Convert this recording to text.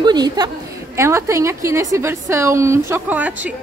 Bonita. Ela tem aqui nessa versão chocolate.